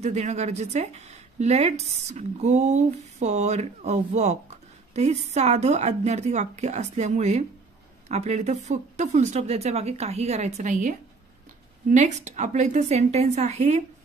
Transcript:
देणं गरजेचं आहे. Let's go for a walk. तर हे साधं आज्ञार्थी वाक्य असल्यामुळे आपल्याला इथं फक्त फुल स्टॉप द्यायचं आहे, बाकी काही करायचं नाहीये. नेक्स्ट आपलं इथं सेंटेन्स आहे.